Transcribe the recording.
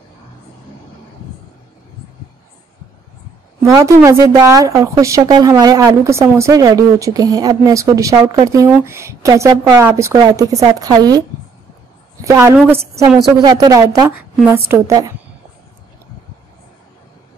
बहुत ही मज़ेदार और खुश शक्ल हमारे आलू के समोसे रेडी हो चुके हैं। अब मैं इसको डिश आउट करती हूँ। केचप और आप इसको रायते के साथ खाइए, क्योंकि आलू के समोसों के साथ तो रायता मस्ट होता है।